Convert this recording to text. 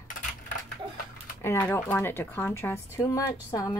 And I don't want it to contrast too much, so I'm